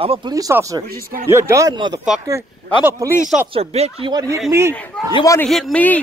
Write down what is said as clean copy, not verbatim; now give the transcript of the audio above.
I'm a police officer. You're done, motherfucker. I'm a police officer, bitch. You want to hit me? You want to hit me?